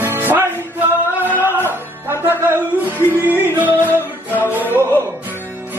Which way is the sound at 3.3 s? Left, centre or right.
Right.